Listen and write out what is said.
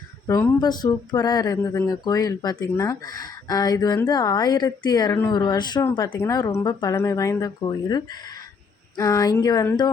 ரொம்ப சூப்பராக இருந்ததுங்க கோயில் பார்த்திங்கன்னா. இது வந்து 1200 வருஷம் பார்த்திங்கன்னா ரொம்ப பழமை வாய்ந்த கோயில். இங்கே வந்தோம்.